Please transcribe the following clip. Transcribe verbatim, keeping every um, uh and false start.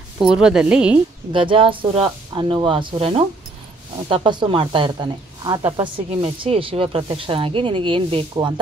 ಪೂರ್ವದಲ್ಲಿ ಗಜಾಸುರ ಅನ್ನುವ ಅಸುರನು ತಪಸ್ಸು ಮಾಡ್ತಾ ಇರ್ತಾನೆ. ಆ ತಪಸ್ಸಿಗೆ ಮೆಚ್ಚಿ ಶಿವ ಪ್ರತ್ಯಕ್ಷನಾಗಿ ನಿನಗೆ ಏನು ಬೇಕು ಅಂತ.